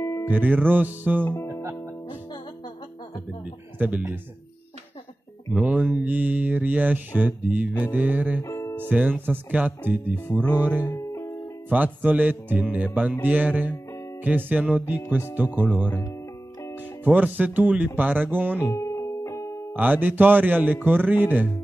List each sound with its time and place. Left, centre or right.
0.0 s music: left
0.3 s mantra: right
3.7 s speech: right
5.5 s mantra: centre
8.4 s music: left
8.7 s mantra: centre
11.1 s music: left
11.7 s mantra: right
17.0 s mantra: right
18.7 s music: left
19.7 s mantra: right